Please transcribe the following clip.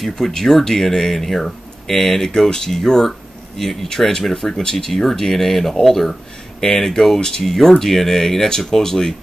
You put your DNA in here, and it goes to your, you transmit a frequency to your DNA in the holder, and it goes to your DNA, and that's supposedly